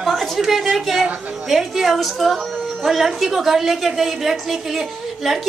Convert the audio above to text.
5 रुपए दे के भेज दिया उसको और लड़की को घर लेके गई बैठने के लिए। लड़की।